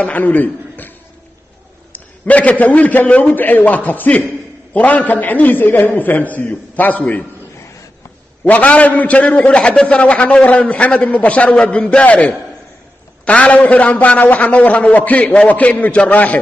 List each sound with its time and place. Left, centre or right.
0.0 s a man's voice: left
8.5 s a man's voice: left